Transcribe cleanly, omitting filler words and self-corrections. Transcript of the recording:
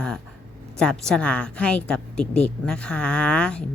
จับฉลากให้กับเด็กๆนะคะ